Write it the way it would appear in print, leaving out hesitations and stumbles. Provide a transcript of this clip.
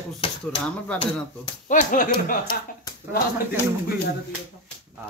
করছিস তোরা? আমার বার্থডে না তো।